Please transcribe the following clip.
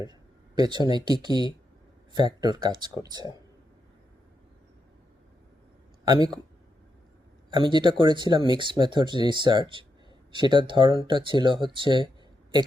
পেছনে কি কি ফ্যাক্টর কাজ করছে। আমি যেটা করেছিলাম mixed method research, সেটার ধরনটা ছিল হচ্ছে।